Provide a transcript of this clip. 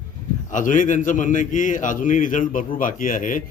अजूनही त्यांचं म्हणणं आहे की अजूनही रिझल्ट भरपूर बाकी आहे.